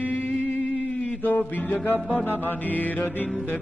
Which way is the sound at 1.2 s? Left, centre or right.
Left.